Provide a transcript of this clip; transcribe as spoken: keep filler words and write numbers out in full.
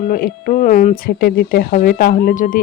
একটু ছেটে দিতে হবে, তাহলে যদি।